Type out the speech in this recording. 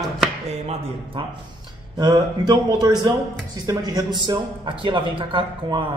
madeira, tá? Então, motorzão, sistema de redução, aqui ela vem com a